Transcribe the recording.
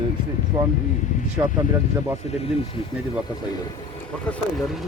İşte şu an gidişattan biraz bize bahsedebilir misiniz? Nedir vaka sayıları? Vaka sayıları.